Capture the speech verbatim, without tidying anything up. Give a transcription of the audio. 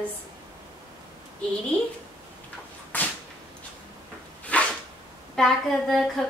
eighty. Back of the cook.